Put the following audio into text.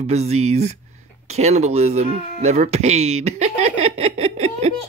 Disease. Cannibalism never paid.